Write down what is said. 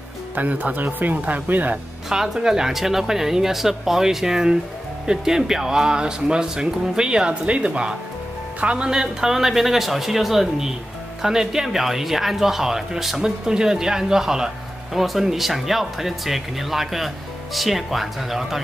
但是它这个费用太贵了，它这个2000多块钱应该是包一些就电表啊、什么人工费啊之类的吧。他们那边那个小区就是他那电表已经安装好了，就是什么东西都已经安装好了。如果说你想要，他就直接给你拉个线管子，然后到。